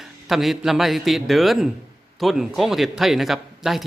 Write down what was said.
ทำลายสถิติเดินทนของประเทศไทยนะครับได้